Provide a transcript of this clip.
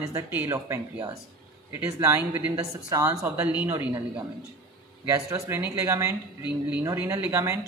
Is the tail of pancreas. It is lying within the substance of the lienorenal ligament. Gastrosplenic ligament, lienorenal ligament.